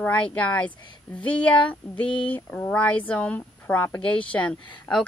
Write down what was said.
Right, guys, via the rhizome propagation.